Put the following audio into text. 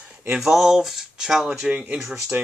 Involved, challenging, interesting.